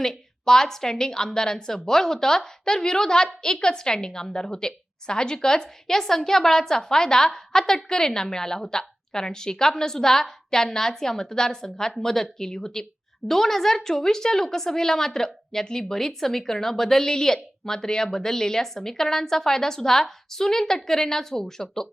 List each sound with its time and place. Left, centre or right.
0.0 s a woman's voice: centre